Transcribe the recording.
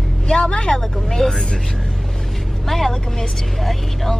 Y'all, my hair look a mess. My hair look a mess too, y'all. He don't.